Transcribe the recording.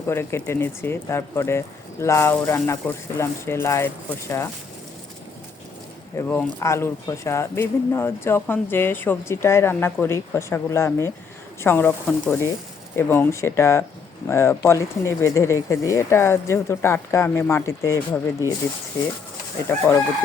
করে কেটে নিচ্ছি। তারপরে লাউ রান্না করছিলাম, সে লাউয়ের খোসা এবং আলুর খোসা, বিভিন্ন যখন যে সবজিটাই রান্না করি খোসাগুলো আমি সংরক্ষণ করি এবং সেটা পলিথিনে বেঁধে রেখে দিই। এটা যেহেতু টাটকা আমি মাটিতে এভাবে দিয়ে দিচ্ছি, এটা পরবর্তী।